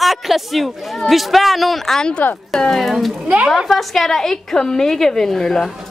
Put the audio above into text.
Aggressiv. Vi spørger nogle andre. Hvorfor skal der ikke komme megavindmøller?